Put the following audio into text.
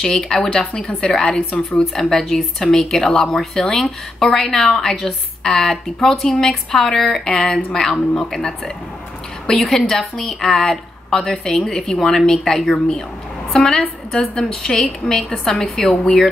Shake, I would definitely consider adding some fruits and veggies to make it a lot more filling. But right now I just add the protein mix powder and my almond milk, and that's it. But you can definitely add other things if you want to make that your meal. Someone asked, does the shake make the stomach feel weird?